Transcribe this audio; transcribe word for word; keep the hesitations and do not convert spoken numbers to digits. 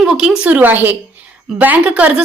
Booking सुरू आहे. Bank कर्ज.